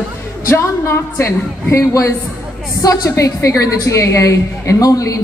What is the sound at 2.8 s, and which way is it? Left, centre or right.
A woman's voice, left.